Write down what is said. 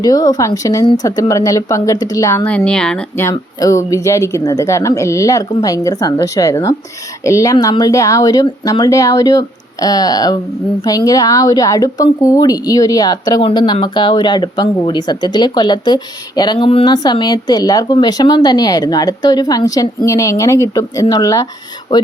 ഒരു ഫങ്ഷനും സത്യം പറഞ്ഞാൽ പങ്കെടുത്തിട്ടില്ല എന്ന് തന്നെയാണ് ഞാൻ വിചാരിക്കുന്നത്. കാരണം എല്ലാവർക്കും ഭയങ്കര സന്തോഷമായിരുന്നു. എല്ലാം നമ്മളുടെ ആ ഒരു ഭയങ്കര ആ ഒരു അടുപ്പം കൂടി. ഈ ഒരു യാത്ര കൊണ്ട് നമുക്ക് ആ ഒരു അടുപ്പം കൂടി. സത്യത്തിൽ കൊല്ലത്ത് ഇറങ്ങുന്ന സമയത്ത് എല്ലാവർക്കും വിഷമം തന്നെയായിരുന്നു. അടുത്ത ഒരു ഫങ്ഷൻ ഇങ്ങനെ എങ്ങനെ കിട്ടും എന്നുള്ള.